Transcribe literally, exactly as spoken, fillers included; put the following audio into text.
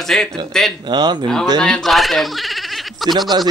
Si Tintin. Ah, Tintin. Ako na yan sa atin. Sino pa?